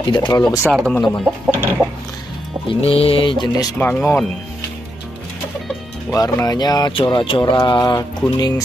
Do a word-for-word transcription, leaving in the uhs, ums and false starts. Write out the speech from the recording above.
Tidak terlalu besar teman-teman. Ini jenis mangon. Warnanya corak-corak kuning.